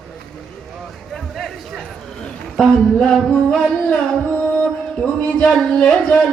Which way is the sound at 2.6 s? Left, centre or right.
Centre.